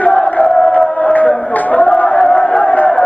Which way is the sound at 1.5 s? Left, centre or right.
Left.